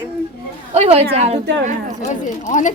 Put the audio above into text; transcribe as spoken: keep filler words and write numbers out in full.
ওই হয়েছে আর। অনেক।